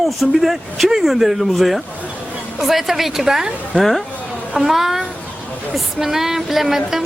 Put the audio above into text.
Olsun, bir de kimi gönderelim uzaya? Uzaya tabii ki ben. He? Ama ismini bilemedim.